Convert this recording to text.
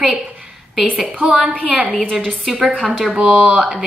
Crepe basic pull-on pant. These are just super comfortable.